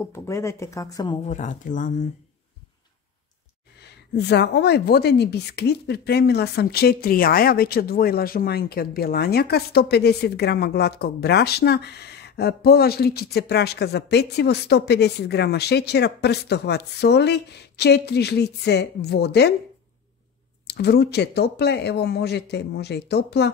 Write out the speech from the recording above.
Pogledajte kako sam ovo radila. Za ovaj vodeni biskvit pripremila sam 4 jaja, već odvojila žumanjke od bjelanjaka, 150 grama glatkog brašna, pola žličice praška za pecivo, 150 grama šećera, prstohvat soli, 4 žlice vode, vruće, tople, evo možete, može i topla.